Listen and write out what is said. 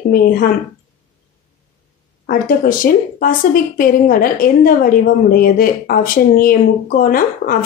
மேகம். அடுத்த question, Pacific பெருங்கடல் எந்த வடிவம் உடையது? ஆப்ஷன் ஏ முக்கோணம்,